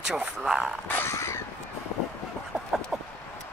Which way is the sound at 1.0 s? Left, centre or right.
Left.